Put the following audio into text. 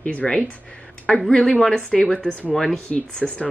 He's right. I really want to stay with this one heat system.